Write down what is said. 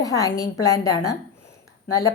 ഹാങ്ങിങ് പ്ലാന്റ് ആണ്. നല്ല.